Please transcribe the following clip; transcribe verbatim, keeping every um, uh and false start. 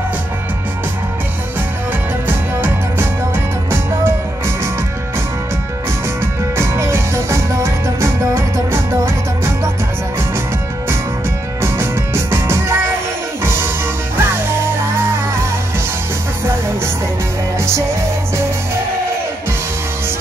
E tornando, e tornando, e tornando, e tornando. E tornando, e tornando, e tornando, e tornando a casa. Lei ballerà fra le stelle accese.